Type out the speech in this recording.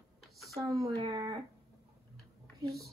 Somewhere. Just